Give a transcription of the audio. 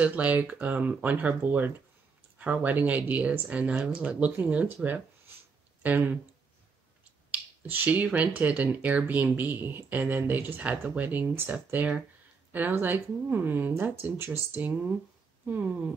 Like on her board, her wedding ideas, and I was like looking into it, and she rented an Airbnb, and then they just had the wedding stuff there, and I was like, that's interesting.